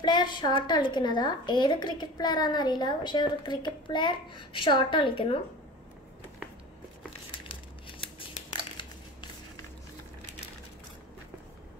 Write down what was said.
Player shot കളിക്കുന്നതാ. ഏത് cricket പ്ലെയറാണെന്ന് അറിയില്ല, പക്ഷെ ഒരു cricket player shot കളിക്കുന്നു.